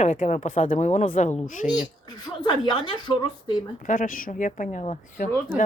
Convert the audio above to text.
Яке ми посадимо, і воно заглушує. Ні, що зав'яне, що ростиме. Хорошо, я поняла. Все. Що?